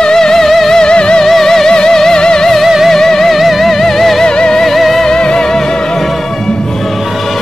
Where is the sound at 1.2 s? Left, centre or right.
Centre.